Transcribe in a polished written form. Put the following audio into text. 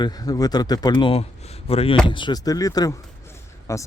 Витрати пального в районі 6 літрів. А